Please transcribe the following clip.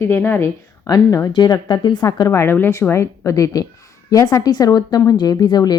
देणारे अन्न जे रक्तातील साखर वाढवल्याशिवाय देते. यासाठी सर्वोत्तम म्हणजे भिजवलेले.